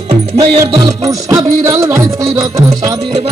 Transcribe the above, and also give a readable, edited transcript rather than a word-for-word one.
মেয়ের দল পোষা বিড়াল রয় চিরকাল সাবির।